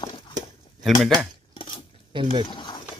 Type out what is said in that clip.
ହେଲମେଟଟା? Helmet.